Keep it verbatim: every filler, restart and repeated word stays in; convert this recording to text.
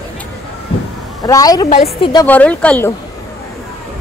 ರಾಯರು ಬಳಸ್ತಿದ್ದ ವರುಳ್ ಕಲ್ಲು.